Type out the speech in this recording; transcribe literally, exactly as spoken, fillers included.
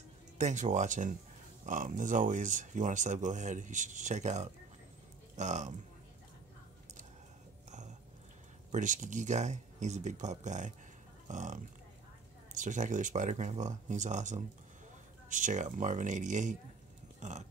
Thanks for watching. Um, as always, if you want to sub, go ahead. You should check out um, uh, British Geeky Guy. He's a big pop guy. Um, Spectacular Spider Grandpa. He's awesome. You should check out Marvin eighty-eight. Uh,